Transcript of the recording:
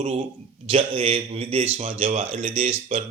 એ વિદેશમાં જવા એટલે દેશ પર.